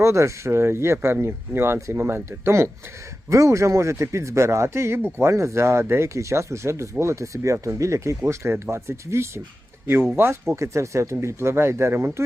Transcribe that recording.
Продаж є певні нюанси і моменти. Тому ви вже можете підзбирати і буквально за деякий час вже дозволити собі автомобіль, який коштує 28. І у вас, поки це все автомобіль пливе, йде, ремонтує.